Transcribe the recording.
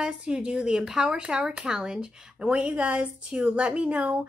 To do the Empower Shower Challenge. I want you guys to let me know.